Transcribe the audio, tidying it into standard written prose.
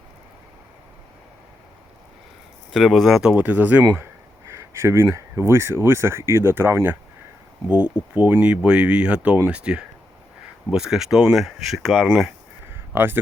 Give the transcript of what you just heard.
Треба заготовити за зиму, щоб він висох і до травня був у повній бойовій готовності. Безкоштовне, шикарне. А ось.